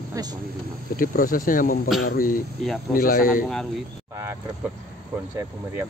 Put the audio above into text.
Jadi prosesnya yang mempengaruhi. Iya, proses nilai sangat mempengaruhi. Pak Grebek Bonsai Bumi Riau.